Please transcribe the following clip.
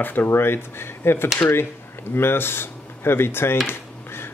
Left to right. Infantry, miss. Heavy tank.